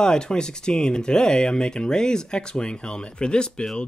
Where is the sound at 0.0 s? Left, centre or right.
Centre.